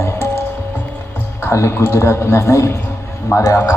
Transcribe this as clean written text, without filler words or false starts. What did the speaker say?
ખાલી ગુજરાતને નહીં, મારે આખા.